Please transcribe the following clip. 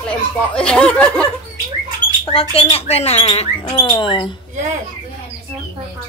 Lempok. Teko kene penak. Oh. Iya.